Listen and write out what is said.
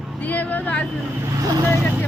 দিয়ে এবার আজ সন্ধ্যা হয়ে গেছে।